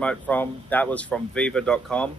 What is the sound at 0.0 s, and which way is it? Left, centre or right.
Speech, centre.